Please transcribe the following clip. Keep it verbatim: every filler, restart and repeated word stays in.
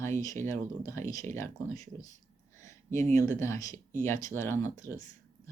iyi şeyler olur, daha iyi şeyler konuşuruz. Yeni yılda daha iyi açılar anlatırız.